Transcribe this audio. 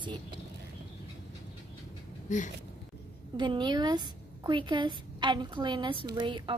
The newest, quickest, and cleanest way of